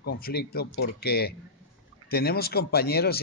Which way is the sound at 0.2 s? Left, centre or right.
Left.